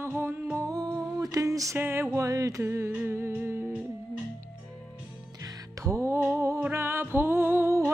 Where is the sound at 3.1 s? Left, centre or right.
Right.